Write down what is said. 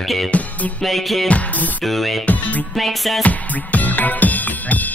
It, make it, do it, makes us.